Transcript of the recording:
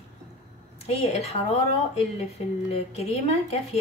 هي الحرارة اللي في الكريمة كافية.